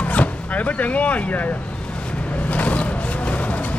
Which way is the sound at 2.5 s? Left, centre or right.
Left.